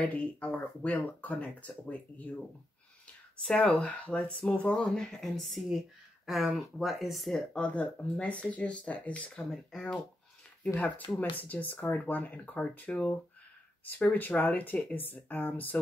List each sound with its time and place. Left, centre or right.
0.0 s speech: left
3.4 s speech: left
4.7 s speech: centre
7.3 s speech: left
9.7 s speech: centre
11.1 s speech: left